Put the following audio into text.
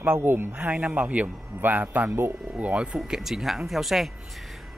Bao gồm 2 năm bảo hiểm và toàn bộ gói phụ kiện chính hãng theo xe.